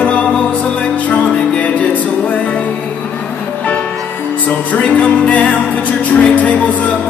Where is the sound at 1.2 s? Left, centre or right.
Centre.